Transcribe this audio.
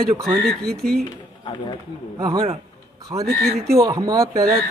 जो खांदी की थी, हाँ, खांदी की थी वो हमारा पहले।